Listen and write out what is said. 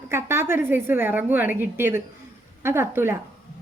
കത്താത്തൊരു size വിറകുമാണ് കിട്ടിയത്. അത് കത്തൂല.